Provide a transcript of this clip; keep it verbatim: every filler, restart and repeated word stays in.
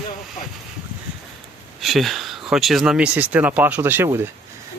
Ще хоче на місяць йти на пашу, то ще буде.